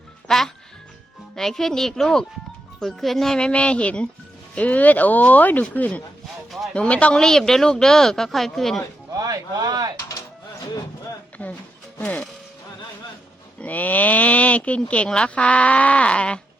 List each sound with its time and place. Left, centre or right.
0.3 s music: centre
1.4 s speech: centre
9.1 s speech: right
11.4 s a woman's voice: left
13.6 s speech: left